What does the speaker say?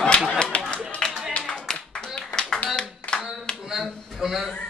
ওনার।